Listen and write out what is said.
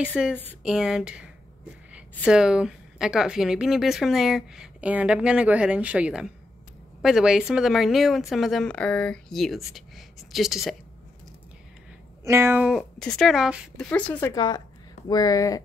Places, and so I got a few new Beanie Boos from there, and I'm gonna go ahead and show you them. By the way, some of them are new and some of them are used, just to say. Now, to start off, the first ones I got were